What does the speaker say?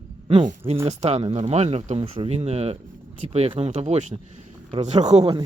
Ну, він не стане нормально, тому що він, типу, як на мотоблочний, розрахований.